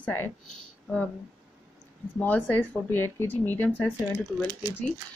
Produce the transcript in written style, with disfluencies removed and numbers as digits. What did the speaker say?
Size, small size 4 to 8 kg, medium size 7 to 12 kg.